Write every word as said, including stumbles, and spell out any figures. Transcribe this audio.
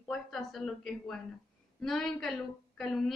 Dispuesto a hacer lo que es bueno. No deben calumniar.